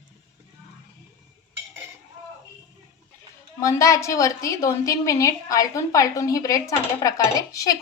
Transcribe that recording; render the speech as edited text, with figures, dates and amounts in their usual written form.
मंद आचेवरती 2-3 मिनिट आलटून पालटून ही ब्रेड चांगल्या प्रकारे शेकून.